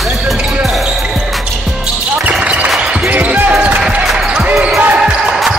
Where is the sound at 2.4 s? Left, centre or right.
Right.